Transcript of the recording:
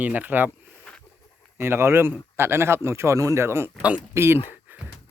นี่นะครับ นี่เราก็เริ่มตัดแล้วนะครับหนูช่อนู้นเดี๋ยวต้องปีน